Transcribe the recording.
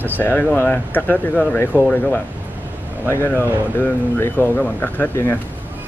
Sạch sẽ đấy các bạn ơi, cắt hết cái rễ khô đây các bạn. Mấy cái đồ đưa rễ khô các bạn cắt hết đi nha.